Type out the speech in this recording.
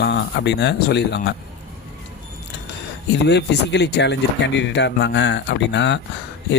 அப்படின்னு சொல்லியிருக்காங்க. இதுவே ஃபிசிக்கலி சேலஞ்சு கேண்டிடேட்டாக இருந்தாங்க அப்படின்னா.